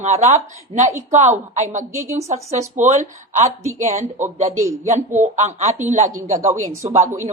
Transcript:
Pangarap na ikaw ay magiging successful at the end of the day. Yan po ang ating laging gagawin. So bago